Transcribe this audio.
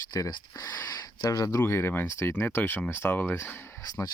400. Це вже другий ремень стоїть, не той, що ми ставили.